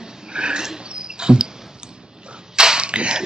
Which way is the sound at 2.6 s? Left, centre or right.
Right.